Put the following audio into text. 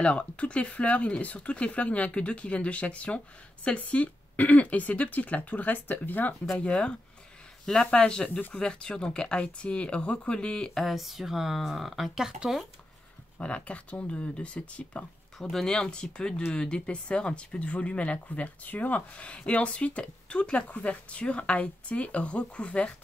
Alors, toutes les fleurs, sur toutes les fleurs, il n'y en a que deux qui viennent de chez Action. Celle-ci et ces deux petites-là. Tout le reste vient d'ailleurs. La page de couverture donc a été recollée sur un carton. Voilà, carton de ce type, pour donner un petit peu d'épaisseur, un petit peu de volume à la couverture. Et ensuite, toute la couverture a été recouverte.